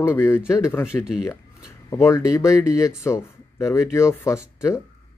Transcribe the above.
ഉപയോഗിച്ച് ഡിഫറൻഷ്യേറ്റ് ചെയ്യുക. അപ്പോൾ d by dx of derivative of first.